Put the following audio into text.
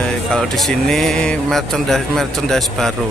Kalau di sini merchandise baru.